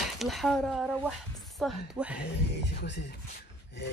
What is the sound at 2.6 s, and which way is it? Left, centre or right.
Speech, left.